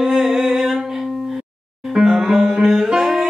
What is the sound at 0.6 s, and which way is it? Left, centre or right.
Music, centre.